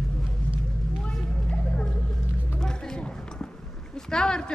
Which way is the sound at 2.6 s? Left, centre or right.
Centre.